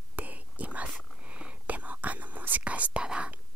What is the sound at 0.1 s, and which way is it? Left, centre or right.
Whispering, centre.